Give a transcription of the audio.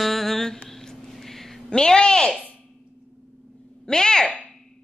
Maris! Mir!